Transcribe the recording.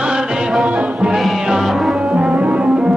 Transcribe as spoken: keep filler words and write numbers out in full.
להושיע.